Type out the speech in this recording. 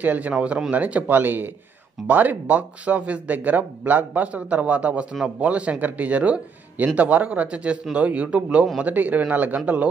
చేయాల్సిన అవసరం ఉందని చెప్పాలి. భారీ బాక్సాఫీస్ దగ్గర బ్లాక్ బాస్టర్ తర్వాత వస్తున్న భోళా శంకర్ టీజరు ఎంతవరకు రచ్చ చేస్తుందో యూట్యూబ్లో మొదటి 24 గంటల్లో.